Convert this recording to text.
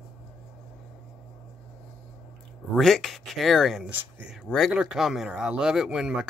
Rick Karens, regular commenter. I love it when my